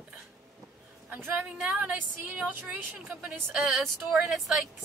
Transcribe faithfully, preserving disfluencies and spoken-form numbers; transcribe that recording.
I'm driving now and I see an alteration company's uh, store and it's like